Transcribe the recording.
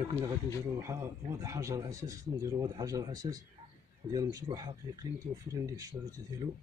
كنا غادي نديرو وضع حجر أساس، نديرو وضع حجر أساس ديال مشروع حقيقي متوفرين ليه الشروط ديالو.